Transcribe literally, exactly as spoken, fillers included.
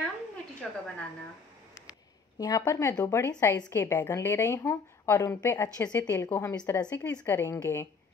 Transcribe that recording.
हम लिट्टी चोखा बनाना। यहाँ पर मैं दो बड़े साइज़ के बैगन ले रही हूँ और उन पे अच्छे से तेल को हम इस तरह से ग्रीस करेंगे।